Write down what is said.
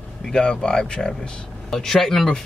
We got a vibe, Travis. Track number